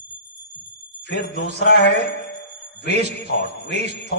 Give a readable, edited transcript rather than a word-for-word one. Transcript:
फिर दूसरा है waste thought. Waste.